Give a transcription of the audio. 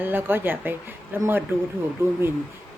แล้วก็อย่าไปละเมิดดูถูกดูหมิ่น